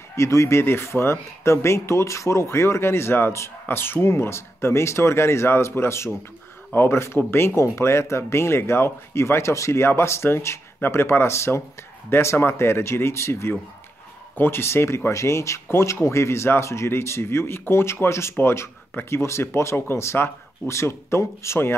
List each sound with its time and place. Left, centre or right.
0.1 s speech: left